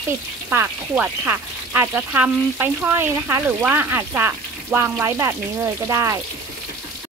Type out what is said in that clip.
ปิดปากขวดค่ะ อาจจะทำไปห้อยนะคะ หรือว่าอาจจะวางไว้แบบนี้เลยก็ได้